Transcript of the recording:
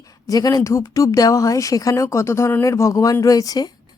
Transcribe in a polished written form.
যেখানে ধূপ টুপ দেওয়া হয় সেখানেও কত ধরনের ভগবান রয়েছে।